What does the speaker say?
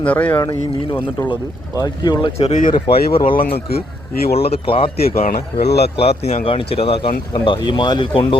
നിറയാണ് ഈ മീൻ വന്നിട്ടുള്ളത്. ബാക്കിയുള്ള ചെറിയ ചെറിയ ഫൈബർ വള്ളങ്ങൾക്ക് ഈ ഉള്ളത് ക്ലാത്തിയൊക്കെയാണ്. വെള്ള ക്ലാത്തി ഞാൻ കാണിച്ചിട്ട് അതാ കണ്ടോ, ഈ മാലിൽ.